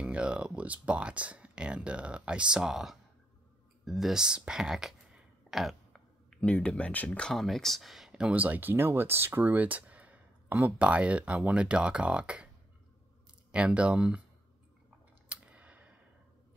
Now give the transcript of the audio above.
Was bought, and I saw this pack at New Dimension Comics and was like, you know what, screw it, I'm gonna buy it. I want a Doc Ock. And